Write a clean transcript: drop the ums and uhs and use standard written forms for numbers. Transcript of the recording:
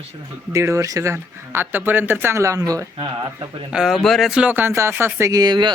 1.5 वर्ष झालं. आतापर्यंत चांगला अनुभव आहे. हा, आतापर्यंत. बऱ्याच लोकांचं असं असतं की.